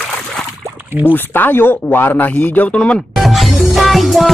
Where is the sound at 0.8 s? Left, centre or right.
Right.